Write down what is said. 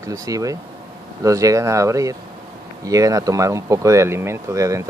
Inclusive los llegan a abrir y llegan a tomar un poco de alimento de adentro.